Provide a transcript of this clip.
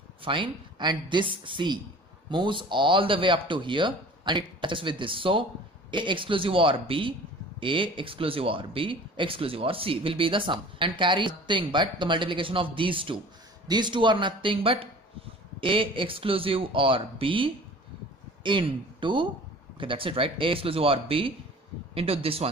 Fine. And this C moves all the way up to here and it touches with this. So A exclusive or B, A exclusive or B, exclusive or C will be the sum, and carry nothing but the multiplication of these two. These two are nothing but A exclusive or B into, okay, that's it, right? A exclusive or B into this one.